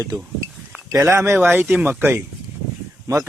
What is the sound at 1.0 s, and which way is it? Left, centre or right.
Speech, right.